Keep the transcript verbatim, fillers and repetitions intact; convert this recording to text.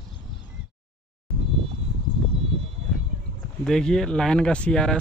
देखिए लाइन का C R S.